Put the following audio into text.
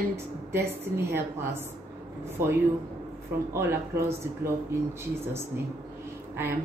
Destiny helpers for you from all across the globe in Jesus' name. I am.